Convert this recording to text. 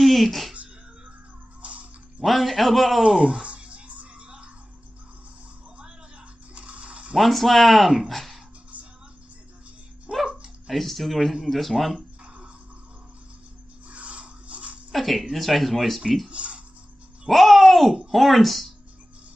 Kick! One elbow! One slam! Well, I used to still do this one. Okay, this fight has more speed. Whoa! Horns!